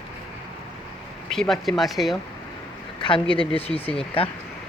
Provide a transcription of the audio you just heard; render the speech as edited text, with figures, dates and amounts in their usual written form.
비 맞지 마세요. 감기 들릴 수 있으니까.